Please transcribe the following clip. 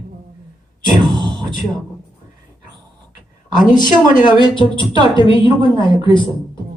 주여 주여 하고 이렇게. 아니 시어머니가 왜 저기 축도할 때 왜 이러고 있나요? 그랬어요.